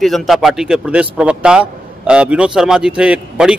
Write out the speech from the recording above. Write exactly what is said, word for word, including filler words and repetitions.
जनता party के प्रदेश प्रवक्ता विनोद शर्मा जी थे। एक बड़ी।